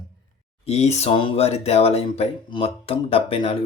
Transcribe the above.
ఈ స్వామివారి దేవాలయంపై మొత్తం 74.